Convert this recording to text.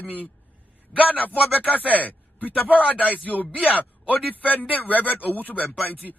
Yi Ghanafoɔ bɛka sɛ Peter Paradise yɛ obi a ɔdefend Reverend Owusu Bempah nti.